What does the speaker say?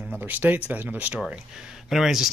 in another state, so that's another story. But anyways, just